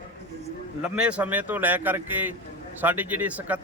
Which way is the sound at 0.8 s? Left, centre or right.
Centre.